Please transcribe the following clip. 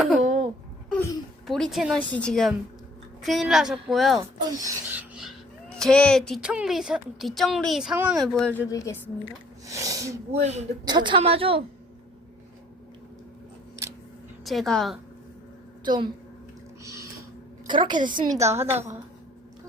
이거. 보리 채널 씨 지금 큰일 나셨고요. 제 뒷정리 상황을 보여드리겠습니다. 이게 뭐야 이건 내 처참하죠? 제가 좀 그렇게 됐습니다 하다가.